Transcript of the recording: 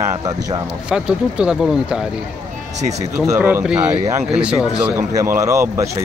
Diciamo. Fatto tutto da volontari. Sì, tutto da volontari, anche le ditte dove compriamo la roba ci